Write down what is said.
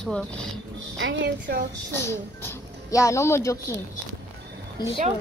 World. I am joking. Yeah, no more joking. In this world.